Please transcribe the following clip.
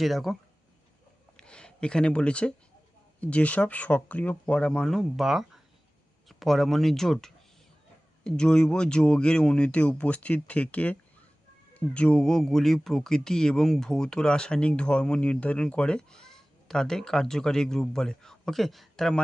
দেখো, এখানে বলেছে যেসব সক্রিয় পরমাণু বা পরমাণু জোট জৈব যৌগের অণুতে উপস্থিত থেকে যৌগগুলির প্রকৃতি এবং ভৌত রাসায়নিক ধর্ম নির্ধারণ করে তাদের কার্যকারী গ্রুপ বলে। ওকে, তার মানে।